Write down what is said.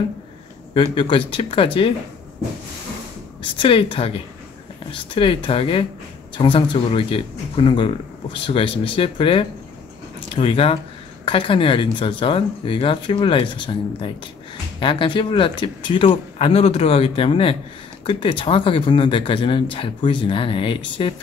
여기까지 tip까지 straight하게 정상적으로 이게 보는 걸 볼 수가 있습니다. CFL에 여기가 calcaneal insertion, 여기가 fibula insertion입니다. 이렇게 약간 fibula tip 뒤로 안으로 들어가기 때문에 그때 정확하게 붙는 데까지는 잘 보이지는 않아요. CF.